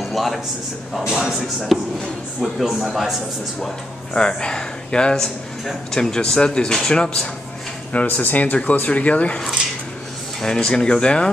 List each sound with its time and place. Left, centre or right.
0.0 s a man's voice: centre
1.0 s a man's voice: centre
4.1 s speech: centre
7.9 s speech: left
10.4 s speech: centre